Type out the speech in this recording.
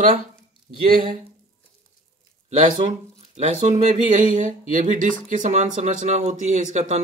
ये है लहसुन। लहसुन में भी यही है, ये भी डिस्क के समान संरचना होती है, इसका तना।